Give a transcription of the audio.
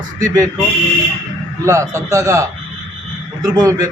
ವಸತಿ ಬೇಕು, ಇಲ್ಲ ಸತ್ತಾಗ ರುದ್ರಭೂಮಿ ಬೇಕು.